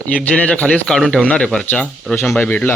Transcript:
एक जिन्याच्या खालीच काढून ठेवणार आहे परचा. रोशनभाई भेटला.